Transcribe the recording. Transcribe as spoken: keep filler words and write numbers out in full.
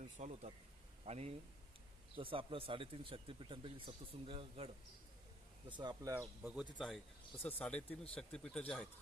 Solve होतात. आणि जसं आपलं साडेतीन शक्तिपीठांपैकी सप्तशृंगगड जसं आपल्या भगवतीचं आहे, तसं साडेतीन शक्तिपीठं जे आहेत.